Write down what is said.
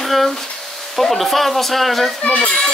Opgeruimd. Papa de vaatwasser aangezet. Mama de